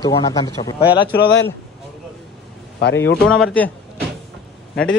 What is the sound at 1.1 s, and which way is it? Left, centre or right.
Speech, left.